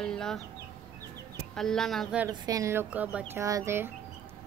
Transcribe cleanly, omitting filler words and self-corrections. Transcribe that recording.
अल्लाह नज़र से इन लोग को बचा दे।